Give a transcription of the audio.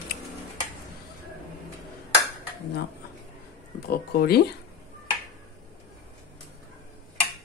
هنا البروكولي.